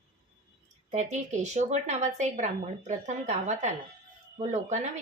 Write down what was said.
त्यातील केशवभट नावाचा एक ब्राह्मण प्रथम गावात आला व लोकांना.